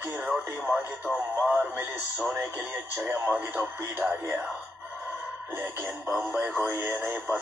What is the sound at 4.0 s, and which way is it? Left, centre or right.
Speech, right.